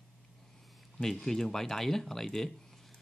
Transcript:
នេះគឺយើងវាយដៃណាអត់អីទេ។